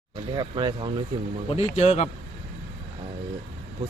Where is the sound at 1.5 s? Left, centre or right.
Left.